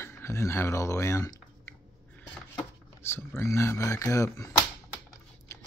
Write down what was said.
I didn't have it all the way in. So bring that back up.